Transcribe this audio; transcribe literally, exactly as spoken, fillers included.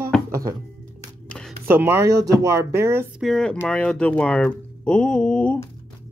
Okay. So Mario Dewar Bear Spirit, Mario Dewar, ooh.